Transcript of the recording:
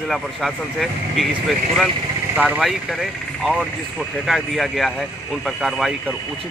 जिला प्रशासन से कि इस पर तुरंत कार्रवाई करे और जिसको ठेका दिया गया है उन पर कार्रवाई कर उचित।